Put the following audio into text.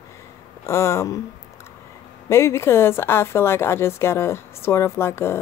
Maybe because I feel like I just got a sort of like a